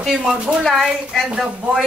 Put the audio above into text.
Ito yung mga gulay and the boiled.